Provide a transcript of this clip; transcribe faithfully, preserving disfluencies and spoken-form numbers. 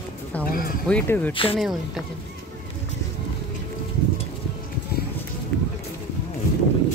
நான் அவனுங்க போயிட்டு ரிட்டனே வந்துட்டேன்.